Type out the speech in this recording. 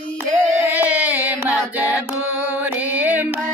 ये मजबूरी।